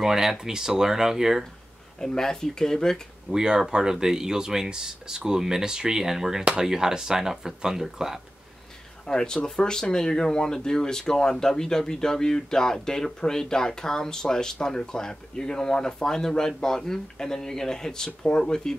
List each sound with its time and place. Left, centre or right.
0.0 s speech: centre
2.0 s speech: centre
3.3 s speech: centre
9.0 s speech: centre